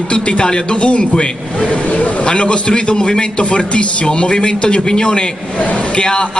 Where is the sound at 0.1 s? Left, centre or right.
Left.